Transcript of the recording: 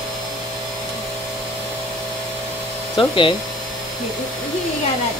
It's okay. He gonna.